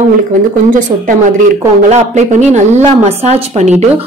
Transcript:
உங்களுக்கு வந்து கொஞ்சம் சொட்ட மாதிரி இருக்கும், அங்கெல்லாம் அப்ளை பண்ணி நல்லா மசாஜ் பண்ணிட்டு.